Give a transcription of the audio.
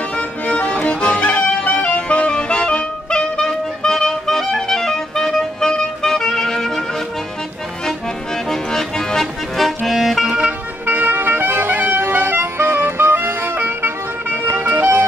(no speech)